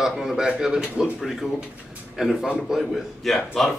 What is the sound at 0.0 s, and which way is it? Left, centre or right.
A man's voice, centre.